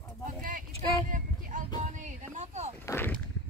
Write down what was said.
Ok, Itálie proti Albánii, jdem na to.